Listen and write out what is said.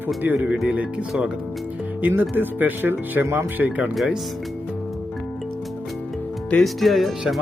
പുതിയൊരു വീഡിയോയിലേക്ക് സ്വാഗതം. ഇന്നത്തെ സ്പെഷ്യൽ ഷമാം ഷെയ്ക്കാണ് ഗൈസ്. ടേസ്റ്റിയായ.